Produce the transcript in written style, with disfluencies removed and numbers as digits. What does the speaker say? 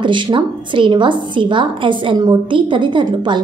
Krishna, Srinivas, Shiva, SN మూర్తి తదితరులు పాల్గొన్నారు.